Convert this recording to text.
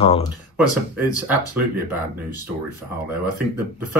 Harlow? Well, it's absolutely a bad news story for Harlow. I think the